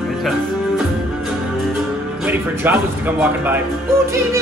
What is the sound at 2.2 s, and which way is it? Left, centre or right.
Speech, centre.